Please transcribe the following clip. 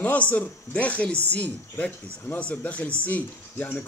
عناصر داخل ال C، ركز، عناصر داخل ال C يعني.